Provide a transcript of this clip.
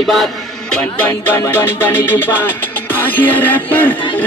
बात, बन बन बन बन बनेगी बात। आ गया रैपर।